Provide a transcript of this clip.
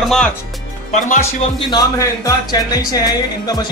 परमार शिवम जी नाम है इनका, चेन्नई से है ये। इनका मशीन।